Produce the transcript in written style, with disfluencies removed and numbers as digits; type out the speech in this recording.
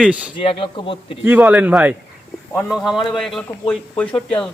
জি, 1,32,000। কি বলেন ভাই? অন্য খামারে ভাই 1,65,000।